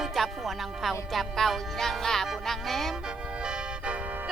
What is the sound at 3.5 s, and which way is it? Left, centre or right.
Music, right.